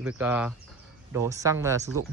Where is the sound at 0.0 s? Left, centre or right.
Centre.